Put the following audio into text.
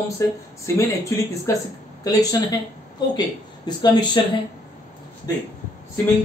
है। सीमेन एक्चुअली किसका कलेक्शन है? ओके, इसका मिक्सचर है। देख, सीमेन।